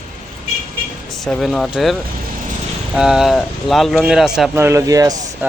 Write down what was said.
7 ওয়াটের। লাল রঙের আছে আপনার হলো গিয়ে।